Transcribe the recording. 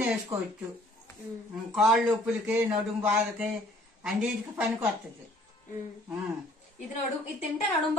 వేసుకోవచ్చు. కాళ్ళు నొప్పులకి, నడుము బాధకి అన్నిటికీ పనికి వస్తుంది. ఇది తింటే నడుము.